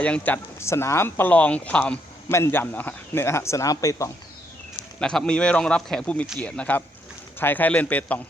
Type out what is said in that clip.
ยังจัดสนามประลองความแม่นยำนะฮะเนี่ยนะฮะสนามเปตอง นะครับ มีไว้รองรับแขกผู้มีเกียรตินะครับ ใครใครเล่นเปตอง